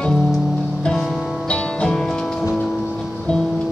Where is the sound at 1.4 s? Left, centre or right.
Centre.